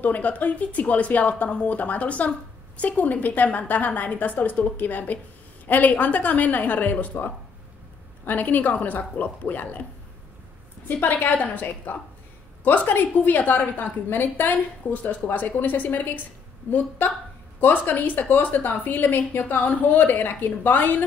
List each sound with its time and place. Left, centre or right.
0.0 s a woman's voice: left
11.0 s a woman's voice: left